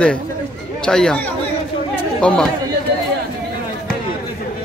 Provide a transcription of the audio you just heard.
Chaya. Bomba.